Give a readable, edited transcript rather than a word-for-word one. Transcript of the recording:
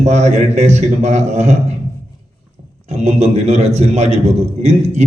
ಎರಡನೇ ಸಿನಿಮಾ, ಮುಂದೊಂದು 250 ಸಿನಿಮಾ ಆಗಿರ್ಬೋದು. ನಿನ್.